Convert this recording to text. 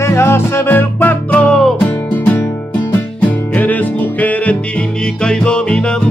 Haceme el cuatro. Eres mujer etílica y dominante.